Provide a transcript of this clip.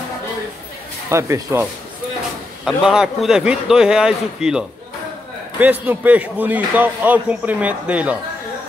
Aí, pessoal. A barracuda é R$ 22 o quilo, ó. Pensa num peixe bonito, ó, ó o comprimento dele, ó.